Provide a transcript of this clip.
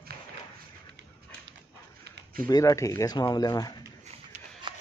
बेरा ठीक है इस मामले में।